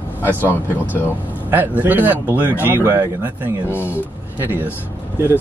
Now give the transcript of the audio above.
I still have a pickle too. Look at that blue G-Wagon. That thing is hideous. It is.